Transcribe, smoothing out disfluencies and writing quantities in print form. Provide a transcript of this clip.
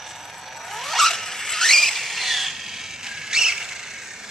(no speech)